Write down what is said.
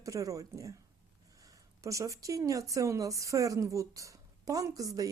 Природнє пожовтіння. Це у нас Фернвуд Панк, здається.